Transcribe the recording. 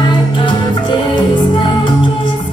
Of this place.